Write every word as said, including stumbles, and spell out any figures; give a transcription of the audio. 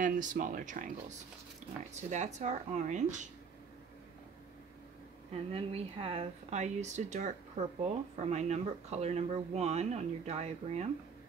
And the smaller triangles. All right, so that's our orange. And then we have, I used a dark purple for my number, color number one on your diagram.